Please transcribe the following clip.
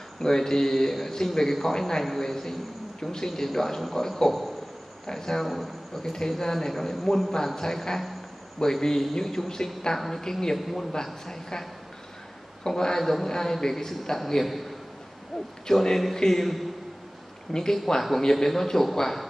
Người thì sinh về cái cõi này, người sinh chúng sinh thì đọa xuống cõi khổ. Tại sao ở cái thế gian này nó lại muôn vàn sai khác? Bởi vì những chúng sinh tạo những cái nghiệp muôn vàn sai khác, không có ai giống ai về cái sự tạo nghiệp. Cho nên khi những cái quả của nghiệp đấy nó trổ quả.